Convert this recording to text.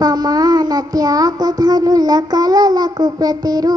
అపమాన త్యాగధనుల కలలకు ప్రతిరూపం.